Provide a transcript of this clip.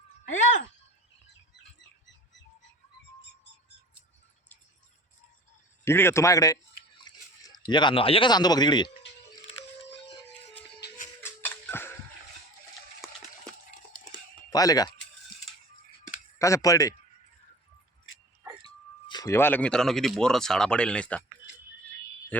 इकडे घे, तू माझ्याकडे एक आणतो, एकच आणतो बघ, तिकडे घे. पाहिले का कशा पडे? हे पाहिलं का मित्रांनो, किती बोर साडा पडेल नसता. हे.